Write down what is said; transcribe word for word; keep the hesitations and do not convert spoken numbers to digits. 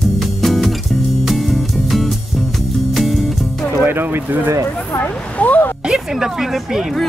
So why don't we do this? Oh! It's in the Philippines.